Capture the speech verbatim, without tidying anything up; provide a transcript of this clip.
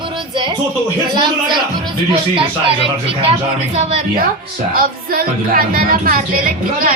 बुरुज आहे. जो तो हेच बोलू याला अफजल लागला. बुरुज Did you see the size of बोलतात कारण की त्या Afzal Khan's army? बुरुजावरनं Yeah, sir. Afzal But the खानाला मारलेलं ठिकाण.